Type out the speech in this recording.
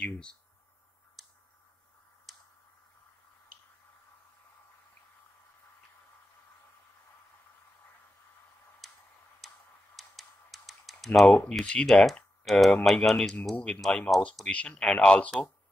Use. Now you see that my gun is moved with my mouse position, and also